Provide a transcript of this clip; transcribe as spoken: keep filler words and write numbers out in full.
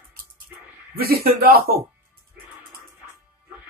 Vegeta, no!